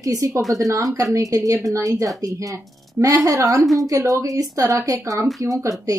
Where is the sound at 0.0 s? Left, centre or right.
Right.